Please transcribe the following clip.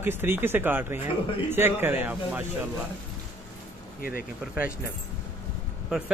किस तरीके से काट रहे हैं, चेक करें आप, माशाल्लाह। ये देखें, प्रोफेशनल।